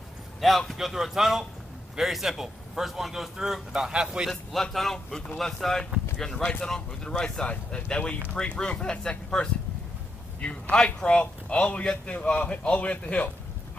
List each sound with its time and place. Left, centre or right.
0.4 s a man's voice: centre
4.3 s a man's voice: centre
10.4 s a man's voice: centre